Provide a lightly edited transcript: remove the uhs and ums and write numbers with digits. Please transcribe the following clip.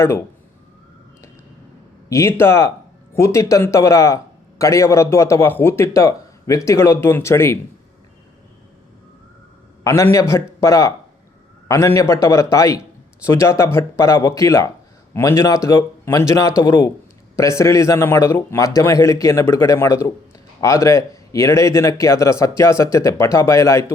ಈತ ಹೂತಿಟ್ಟಂಥವರ ಕಡೆಯವರದ್ದು ಅಥವಾ ಹೂತಿಟ್ಟ ವ್ಯಕ್ತಿಗಳದ್ದು ಅಂಥೇಳಿ ಅನನ್ಯ ಭಟ್ ಅವರ ತಾಯಿ ಸುಜಾತ ಭಟ್ ಪರ ವಕೀಲ ಮಂಜುನಾಥ್ ಅವರು ಪ್ರೆಸ್ ರಿಲೀಸನ್ನು ಮಾಡಿದ್ರು, ಮಾಧ್ಯಮ ಹೇಳಿಕೆಯನ್ನು ಬಿಡುಗಡೆ ಮಾಡಿದ್ರು. ಆದರೆ ಎರಡೇ ದಿನಕ್ಕೆ ಅದರ ಸತ್ಯಾಸತ್ಯತೆ ಬಟ ಬಯಲಾಯಿತು.